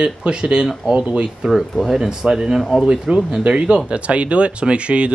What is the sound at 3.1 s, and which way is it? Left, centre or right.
Speech, right.